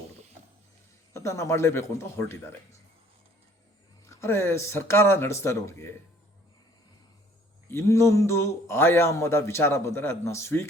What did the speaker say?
ಅವ್ರದ್ದು. ಅದನ್ನು ಮಾಡಲೇಬೇಕು ಅಂತ ಹೊರಟಿದ್ದಾರೆ. ಆದರೆ ಸರ್ಕಾರ ನಡೆಸ್ತಾ ಇರೋರಿಗೆ ಇನ್ನೊಂದು ಆಯಾಮದ ವಿಚಾರ ಬಂದರೆ ಅದನ್ನ.